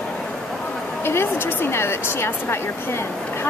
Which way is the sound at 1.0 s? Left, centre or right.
Left.